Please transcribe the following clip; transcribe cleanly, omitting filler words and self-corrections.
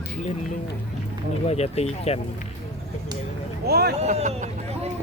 เล่นลูกนึกว่าจะตีแก่น โอ้ย